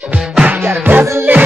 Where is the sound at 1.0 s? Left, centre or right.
Right.